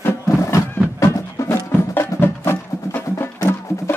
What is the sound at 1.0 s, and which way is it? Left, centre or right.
Music, left.